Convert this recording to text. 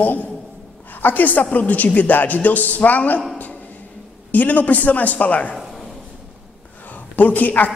Bom, aqui está a produtividade. Deus fala e Ele não precisa mais falar, porque